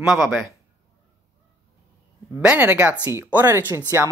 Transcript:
Ma vabbè. Bene ragazzi, ora recensiamo.